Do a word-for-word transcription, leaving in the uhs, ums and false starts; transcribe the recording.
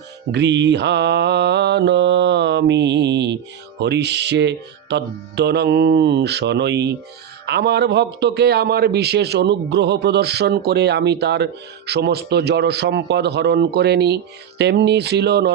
গৃহানমি হরিষ্যে তদ্দনং শনৈ। আমার ভক্তকে আমার বিশেষ অনুগ্রহ প্রদর্শন করে আমি তার সমস্ত জড় সম্পদ হরণ করে নিই। তেমনি শ্রীল।